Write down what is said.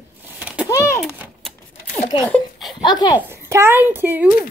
Okay. Okay. Time to